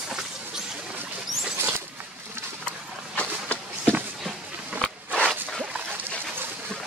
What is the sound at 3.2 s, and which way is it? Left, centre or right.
Vehicle, left.